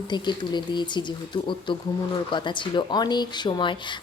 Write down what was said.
থেকে তুলে দিয়েছি, যেহেতু ওর তো ঘুমোনোর কথা ছিল অনেক সময়।